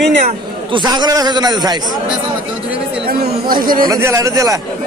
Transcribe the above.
তুই ছাগলের কাছে তো না সাইজ। এটা জেলা, এটা জেলা।